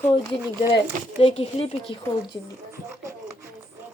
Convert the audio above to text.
Холодильник, диви, деякий хліб, який холодильник.